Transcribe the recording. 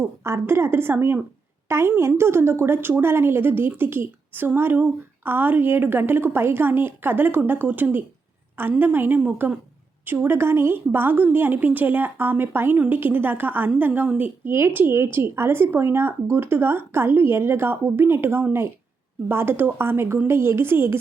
అర్ధరాత్రి సమయం. టైం ఎంతవుతుందో కూడా చూడాలని లేదు దీప్తికి. సుమారు 6-7 గంటలకు పైగానే కదలకుండా కూర్చుంది. అందమైన ముఖం చూడగానే బాగుంది అనిపించేలా ఆమె పైనుండి కింది దాకా అందంగా ఉంది. ఏడ్చి ఏడ్చి అలసిపోయిన గుర్తుగా కళ్ళు ఎర్రగా ఉబ్బినట్టుగా ఉన్నాయి. బాధతో ఆమె గుండె ఎగిసి ఎగిసి.